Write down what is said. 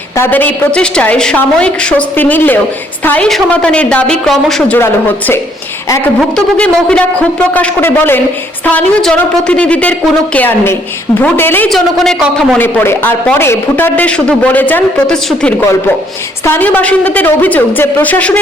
তাদের এই প্রচেষ্টায় সাময়িক স্বস্তি মিললেও স্থায়ী সমাধানের দাবি ক্রমশ জোরালো হচ্ছে। এক ভুক্তভোগী মহিলা ক্ষোভ প্রকাশ করে বলেন, স্থানীয় জনপ্রতিনিধিদের কোনো কেয়ার নেই। ভোট এলেই জনগণের কথা মনে পড়ে, আর পরে ভোটারদের শুধু বলে যান প্রতিশ্রুতির গল্প। স্থানীয় বাসিন্দাদের অভিযোগ যে প্রশাসনের